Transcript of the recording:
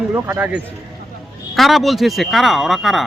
গুলো কাটা গেছে। কারা বলছে সে? কারা ওরা, কারা?